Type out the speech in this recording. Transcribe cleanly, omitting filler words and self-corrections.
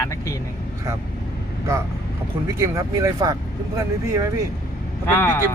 สักทีหนึ่ง ครับ ก็ขอบคุณพี่กิมครับ มีอะไรฝากเพื่อนๆพี่ๆไหมพี่ถ้าเป็นพี่กิม